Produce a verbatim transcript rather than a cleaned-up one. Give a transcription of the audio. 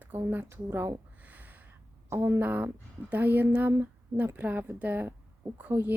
Naturą. Ona daje nam naprawdę ukojenie.